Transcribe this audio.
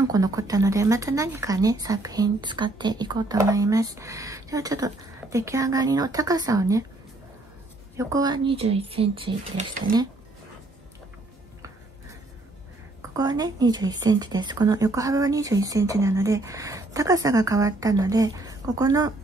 個残ったので、また何かね、作品使っていこうと思います。ではちょっと出来上がりの高さをね、横は21センチでしたね。ここはね、21センチです。この横幅は21センチなので、高さが変わったので、ここの